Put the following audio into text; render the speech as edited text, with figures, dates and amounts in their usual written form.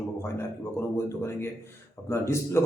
হয় না, কিংবা কোনো বইয়ের দোকানে গিয়ে আপনার ডিসপ্লে।